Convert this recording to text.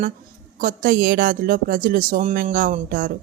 కొత్త ఏడాదిలో ప్రజలు సౌమ్యంగా ఉంటారు.